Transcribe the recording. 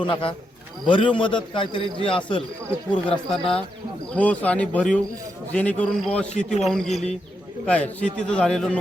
नका. भरीव मदत काहीतरी जी असेल ती पूरग्रस्तांना ठोस आणि भरीव, जेणेकरून बुवा शेती वाहून गेली, काय शेतीचं झालेलं.